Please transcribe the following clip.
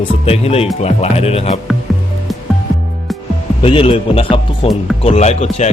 สเต็กให้เลือกอีกหลากหลายด้วยนะครับ และอย่าลืมกันนะครับทุกคนกดไลค์กดแชร์